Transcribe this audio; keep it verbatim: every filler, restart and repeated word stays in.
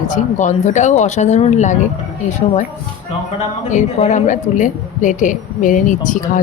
গন্ধটাও অসাধারণ লাগে এই সময়। এরপর আমরা তুলে প্লেটে বেড়ে নিচ্ছি খাওয়া।